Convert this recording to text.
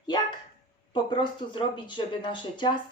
Jak po prostu zrobić, żeby nasze ciasto